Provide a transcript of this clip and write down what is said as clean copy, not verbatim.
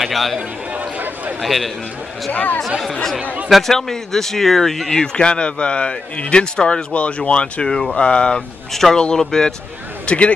I got it and I hit it, and it happened. So it was good. Now tell me, this year you've kind of you didn't start as well as you wanted to, struggled a little bit to get it.